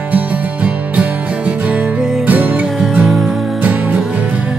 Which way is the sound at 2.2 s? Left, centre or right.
Right.